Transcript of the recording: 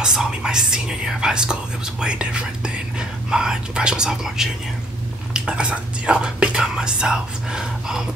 Saw me my senior year of high school, it was way different than my freshman, sophomore, junior. I started, you know, become myself.